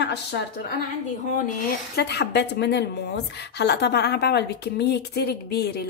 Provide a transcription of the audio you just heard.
قشرتهم. أنا عندي هون 3 حبات من الموز. هلا طبعا أنا بعمل بكمية كتير كبيرة.